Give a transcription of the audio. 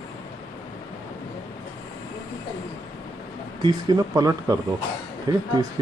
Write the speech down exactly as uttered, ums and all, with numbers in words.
तीस की ना पलट कर दो, ठीक है, तीस की।